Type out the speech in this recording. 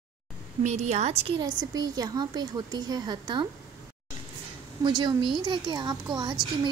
मेरी आज की रेसिपी यहाँ पे होती है ख़त्म। मुझे उम्मीद है कि आपको आज की मेरी।